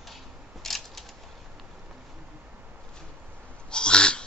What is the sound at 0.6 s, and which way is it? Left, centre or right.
Scissors, centre.